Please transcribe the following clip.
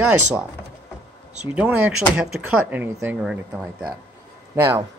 slot. So you don't actually have to cut anything or anything like that. Now,